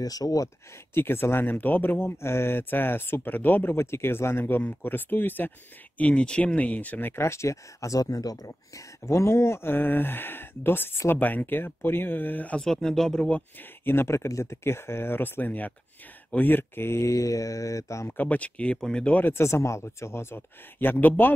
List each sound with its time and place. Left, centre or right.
0.0 s speech: left
0.9 s speech: left
3.8 s speech: left
7.2 s speech: left
12.5 s speech: centre
13.6 s speech: left
18.1 s speech: left
19.3 s speech: left